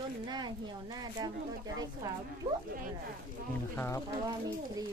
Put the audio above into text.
หน้าเหี่ยวหน้าดำก็จะได้ขาว นี่นะครับ เพราะว่ามีครีม